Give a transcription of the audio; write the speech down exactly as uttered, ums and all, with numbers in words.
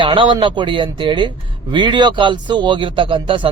ಹಣವನ್ನ ಕೊಡಿ ಅಂತೇಳಿ ವಿಡಿಯೋ ಕಾಲ್ಸ್ ಹೋಗಿರ್ತಕ್ಕಂಥ.